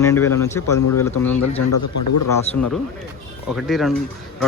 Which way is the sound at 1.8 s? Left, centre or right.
Left.